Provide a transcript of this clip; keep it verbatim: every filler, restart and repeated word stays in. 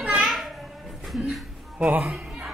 哇。